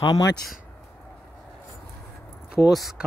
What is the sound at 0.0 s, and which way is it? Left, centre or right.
Speech, left.